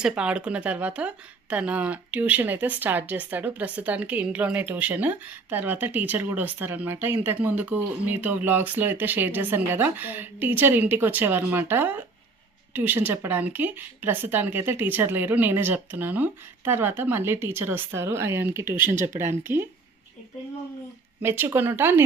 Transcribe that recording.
సేపు ఆడుకున్న తర్వాత తన ట్యూషన్ అయితే స్టార్ట్ చేస్తాడు. ప్రస్తుతానికి ఇంట్లోనే ట్యూషన్, తర్వాత టీచర్ కూడా వస్తారనమాట. ఇంతకు ముందుకు మీతో వ్లాగ్స్లో అయితే షేర్ చేశాను కదా, టీచర్ ఇంటికి వచ్చేవారనమాట ట్యూషన్ చెప్పడానికి. ప్రస్తుతానికైతే టీచర్ లేరు, నేనే చెప్తున్నాను. తర్వాత మళ్ళీ టీచర్ వస్తారు అయాన్కి ట్యూషన్ చెప్పడానికి. మెచ్చుకొనుట.